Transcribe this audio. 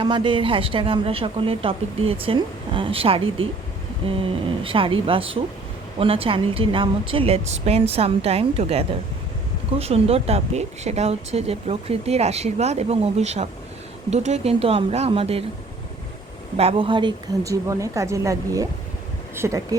আমাদের হ্যাশট্যাগ আমরা সকলে টপিক দিয়েছেন শাড়ি বাসু। ওনার চ্যানেলটির নাম হচ্ছে let's spend some time together. খুব সুন্দর টপিক, সেটা হচ্ছে যে প্রকৃতির আশীর্বাদ এবং অভিশাপ দুটোই কিন্তু আমরা আমাদের ব্যবহারিক জীবনে কাজে লাগিয়ে সেটাকে।